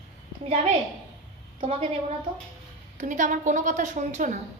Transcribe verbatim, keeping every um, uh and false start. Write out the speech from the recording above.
তুমি যাবে? তোমাকে নেবো না তো, তুমি তো আমার কোনো কথা শুনছো না।